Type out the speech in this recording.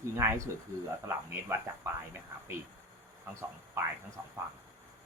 ที่ง่ายที่สุดคือเอาตลับเมตรวัดจากปลายไปหาปีก ทั้งสองปลายทั้งสองฝั่ง